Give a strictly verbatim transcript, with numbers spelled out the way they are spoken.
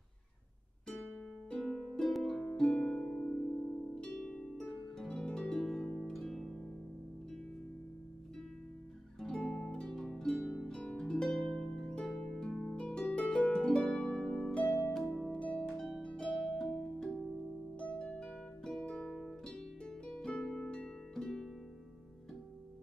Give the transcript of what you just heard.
(no speech)